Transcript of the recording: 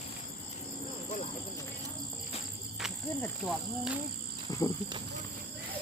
ขึ้นกับจอบอยู่